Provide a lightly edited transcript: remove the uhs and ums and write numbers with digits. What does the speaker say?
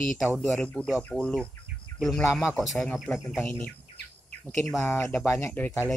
Di tahun 2020. Belum lama kok saya ngupload tentang ini. Mungkin ada banyak dari kalian.